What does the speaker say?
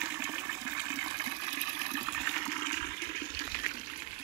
(no speech)